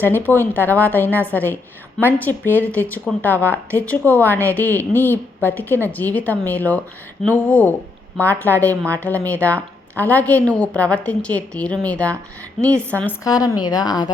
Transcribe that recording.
చనిపోయిన తర్వాత అయినా సరే మంచి పేరు తెచ్చుకుంటావా తెచ్చుకోవా అనేది నీ బతికిన జీవితం మీలో నువ్వు మాట్లాడే మాటల మీద, అలాగే నువ్వు ప్రవర్తించే తీరు మీద, నీ సంస్కారం మీద.